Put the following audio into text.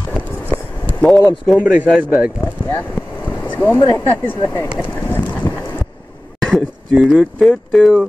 Molam skumbrīs aizbēga. Jā. Skumbrī aizbēga. Tu, tu, tu, tu.